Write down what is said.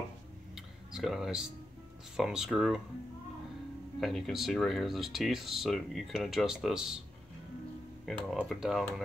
It's got a nice thumb screw, and you can see right here there's teeth, so you can adjust this, you know, up and down and